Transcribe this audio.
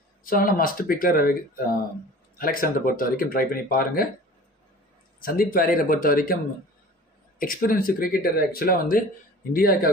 So அதனால் must பிக்கில் Ravi அலெக்சாண்டரை பொறுத்த வரைக்கும் ட்ரை பண்ணி பாருங்கள். சந்தீப் வாரியரை பொறுத்த வரைக்கும் எக்ஸ்பீரியன்ஸ் கிரிக்கெட்டர். ஆக்சுவலாக வந்து இந்தியாவுக்காக.